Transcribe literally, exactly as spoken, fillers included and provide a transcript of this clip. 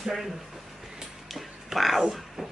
Wow.